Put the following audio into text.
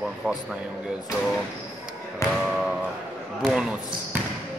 Használjunk ez a bónusz.